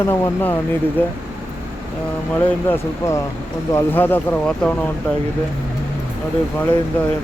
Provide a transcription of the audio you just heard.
ನೀಡಿದೆ. ಮಳೆಯಿಂದ ಸ್ವಲ್ಪ ಒಂದು ಆಹ್ಲಾದಕರ ವಾತಾವರಣ ಉಂಟಾಗಿದೆ ನೋಡಿ ಮಳೆಯಿಂದ.